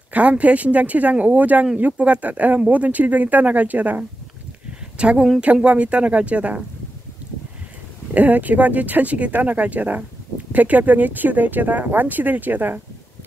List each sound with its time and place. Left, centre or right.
0.1 s a woman's voice: right
8.1 s speech: right